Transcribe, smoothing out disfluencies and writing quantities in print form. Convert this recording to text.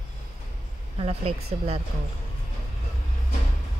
நல்லா ஃப்ளெக்சிபிளாக இருக்கும்.